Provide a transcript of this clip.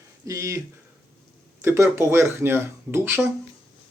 І тепер поверхня душа.